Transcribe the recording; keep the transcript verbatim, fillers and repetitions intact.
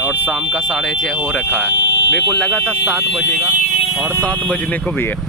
और शाम का साढ़े छः हो रखा है। मेरे को लगा था सात बजेगा और सात बजने को भी है।